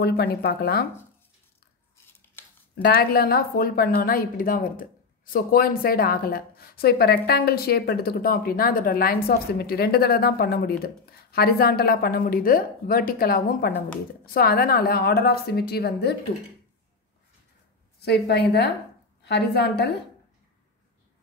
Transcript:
Fold பண்ணி பார்க்கலாம். டயக்னலாக fold பண்ணோன்னா இப்படி தான் வருது. ஸோ கோயின்சைடு ஆகலை. ஸோ இப்போ ரெக்டாங்கிள் ஷேப் எடுத்துக்கிட்டோம் அப்படின்னா அதோட lines of symmetry ரெண்டு தடவை தான் பண்ண முடியுது. ஹரிசான்டலாக பண்ண முடியுது, வெர்டிக்கலாகவும் பண்ண முடியுது. ஸோ அதனால் order of symmetry வந்து 2. ஸோ இப்போ இதை ஹரிசான்டல்.